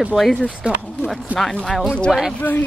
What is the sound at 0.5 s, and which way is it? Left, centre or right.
Speech, right.